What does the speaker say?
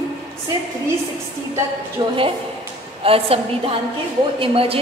से 360 तक जो है संविधान के वो इमरजेंसी।